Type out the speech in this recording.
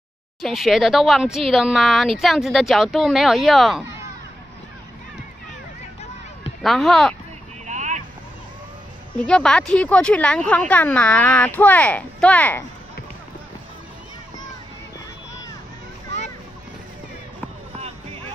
前学的都忘记了吗？你这样子的角度没有用。然后你又把它踢过去篮筐干嘛？退，对。